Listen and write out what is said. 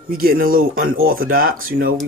We getting a little unorthodox, you know.